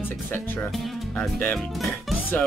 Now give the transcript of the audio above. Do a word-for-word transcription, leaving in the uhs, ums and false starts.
et cetera. And um, so.